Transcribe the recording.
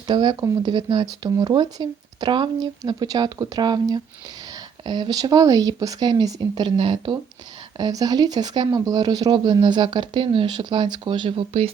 В далекому 19-му році, в травні, на початку травня. Вишивала її по схемі з інтернету. Взагалі ця схема була розроблена за картиною шотландського живописця.